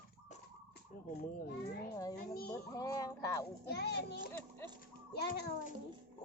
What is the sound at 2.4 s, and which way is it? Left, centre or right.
A child's voice, centre.